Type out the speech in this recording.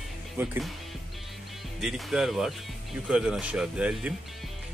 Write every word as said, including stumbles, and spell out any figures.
Bakın, delikler var. Yukarıdan aşağı deldim.